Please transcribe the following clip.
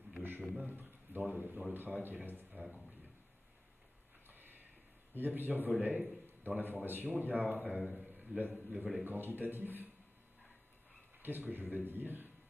De chemin dans le travail qui reste à accomplir. Il y a plusieurs volets dans l'information. Il y a le volet quantitatif. Qu'est-ce que je vais dire?